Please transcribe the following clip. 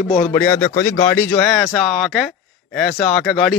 बहुत बढ़िया। देखो जी गाड़ी जो है ऐसा आके गाड़ी।